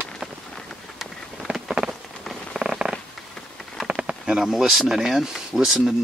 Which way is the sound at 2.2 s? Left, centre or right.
Centre.